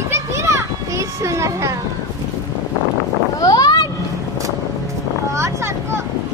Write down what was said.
తీస్తున్నారా? అనుకో.